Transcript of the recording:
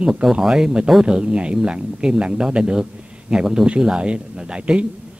Một câu hỏi mà tối thượng, ngài im lặng. Cái im lặng đó đã được ngài Văn Thù Sư Lợi là đại trí.